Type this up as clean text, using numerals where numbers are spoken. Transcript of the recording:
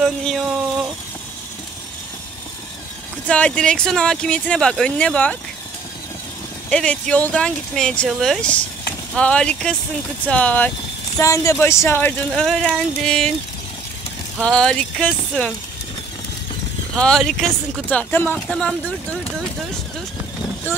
Kullanıyor. Kutay, direksiyon hakimiyetine bak, önüne bak. Evet, yoldan gitmeye çalış. Harikasın Kutay. Sen de başardın, öğrendin. Harikasın. Harikasın Kutay. Tamam tamam, dur dur dur dur dur. Dur.